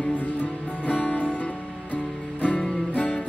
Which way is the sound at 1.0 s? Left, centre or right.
Left.